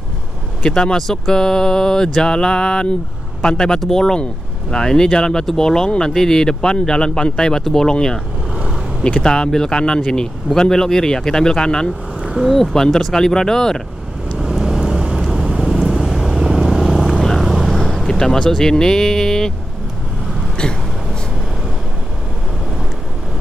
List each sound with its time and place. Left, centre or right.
0.6 s speech: centre
0.9 s speech: centre
9.2 s speech: centre
12.4 s speech: centre
12.7 s speech: centre
14.4 s vehicle: centre
17.8 s speech: centre
20.6 s a sound: left